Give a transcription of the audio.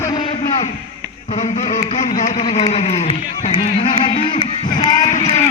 प्रयत्नात, परंतु एकच धाव त्यांना घ्यावी लागेल. तर जिंकण्यासाठी 7 चेंडू.